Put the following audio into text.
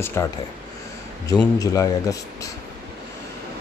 Start है, जून, जुलाई, अगस्त।